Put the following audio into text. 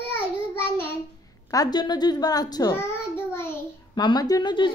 কার জন্য জুস বানাচ্ছ? মামার জন্য জুস।